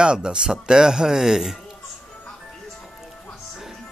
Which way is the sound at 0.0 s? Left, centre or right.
Right.